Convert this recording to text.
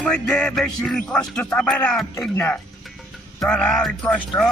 মধ্যে বেশি দিন কষ্ট চাপাই রাখা ঠিক না। তোরা ওই কষ্ট।